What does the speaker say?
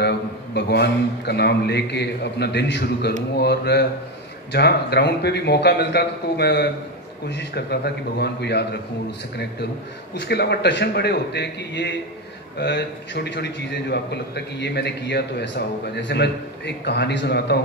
भगवान का नाम लेके अपना दिन शुरू करूं। और जहाँ ग्राउंड पे भी मौका मिलता था तो मैं कोशिश करता था कि भगवान को याद रखूं और उससे कनेक्ट करूं। उसके अलावा टशन बड़े होते हैं कि ये छोटी छोटी चीज़ें जो आपको लगता है कि ये मैंने किया तो ऐसा होगा। जैसे मैं एक कहानी सुनाता हूँ।